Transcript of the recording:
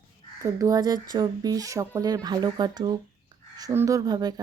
তো 2024 সকলের ভালো কাটুক, সুন্দরভাবে।